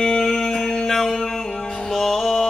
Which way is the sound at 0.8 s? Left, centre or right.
Centre.